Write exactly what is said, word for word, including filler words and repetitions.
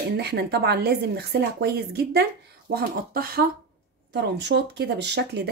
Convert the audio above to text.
ان إحنا طبعا لازم نغسلها كويس جدا، وهنقطعها طرنشات كده بالشكل ده.